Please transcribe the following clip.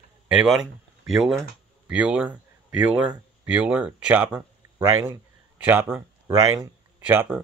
Anybody? Bueller, Bueller, Bueller, Bueller, Chopper, Riley, Chopper, Riley, Chopper.